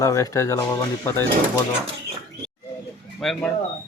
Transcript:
Wastage ಎಲ್ಲ ಒಂದು 25 ಬರ್ಬೋದು. ಏನು ಮಾಡು.